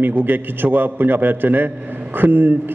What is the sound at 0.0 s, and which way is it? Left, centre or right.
A man's voice, right.